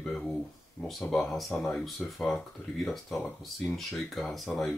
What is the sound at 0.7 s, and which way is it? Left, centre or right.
Speech, centre.